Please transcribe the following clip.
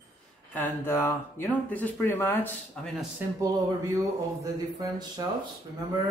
And you know, this is pretty much, I mean, a simple overview of the different shelves. Remember,